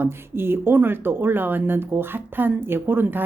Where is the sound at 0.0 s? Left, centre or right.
Right.